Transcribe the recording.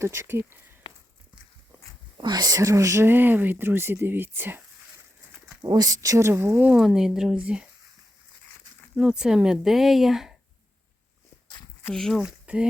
Точки. Ось рожевий, друзі, дивіться. Ось червоний, друзі. Ну, це медея. Жовте.